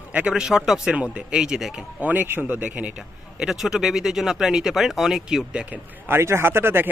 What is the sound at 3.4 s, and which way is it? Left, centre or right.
Speech, centre.